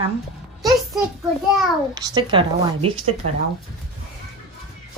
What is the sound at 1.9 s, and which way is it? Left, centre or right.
Speech, centre.